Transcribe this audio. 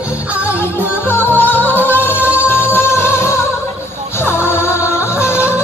爱过我。